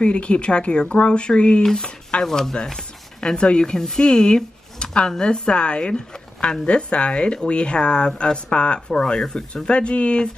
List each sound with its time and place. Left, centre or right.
0.0 s speech: left
1.6 s speech: centre
3.2 s speech: left
4.7 s a sound: left
5.1 s speech: left
8.8 s speech: left
9.7 s speech: left